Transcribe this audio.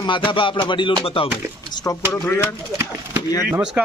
માધાભા આપણા વડીલોને બતાવો ભાઈ. સ્ટોપ કરો થોડી વાર. નમસ્કાર.